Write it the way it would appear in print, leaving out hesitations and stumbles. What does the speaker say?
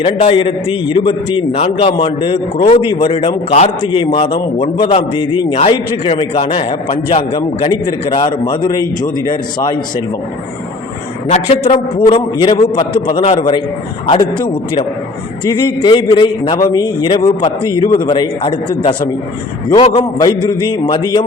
2024ஆம் ஆண்டு குரோதி வருடம் கார்த்திகை மாதம் 9ஆம் தேதி ஞாயிற்றுக்கிழமைக்கான பஞ்சாங்கம் கணித்திருக்கிறார் மதுரை ஜோதிடர் சாய் செல்வம். நட்சத்திரம் பூரம் இரவு 10:16 வரை, அடுத்து உத்திரம். திதி தேய்பிறை நவமி இரவு 10:20 வரை, அடுத்து தசமி. யோகம் வைத்ருதி மதியம்.